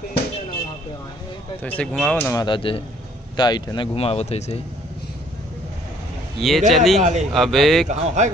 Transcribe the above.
तो ऐसे घुमाओ ना महाराज, टाइट है ना, घुमाओ तो ऐसे ही। ये चली अब एक।